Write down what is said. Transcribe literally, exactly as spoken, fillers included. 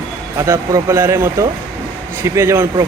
অর্থাৎ প্রোপেলারের মতো, শিপে যেমন।